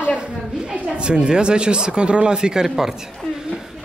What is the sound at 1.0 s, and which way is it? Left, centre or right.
Speech, right.